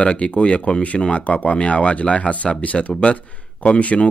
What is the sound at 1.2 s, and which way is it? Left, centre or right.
Speech, left.